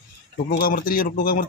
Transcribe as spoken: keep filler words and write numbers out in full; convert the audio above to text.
Dugdugang martilyo, dugdugang martilyo.